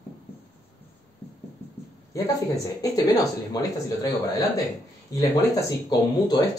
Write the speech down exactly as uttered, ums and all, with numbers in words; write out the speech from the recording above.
Y acá fíjense, este menos, ¿les molesta si lo traigo para adelante? ¿Y les molesta si conmuto esto?